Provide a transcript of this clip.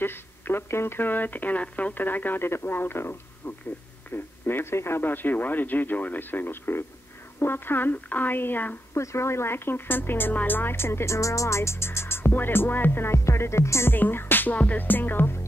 Just looked into it, and I felt that I got it at Waldo. Okay, good. Nancy, how about you? Why did you join a singles group? Well, Tom, I was really lacking something in my life and didn't realize what it was, and I started attending Waldo Singles.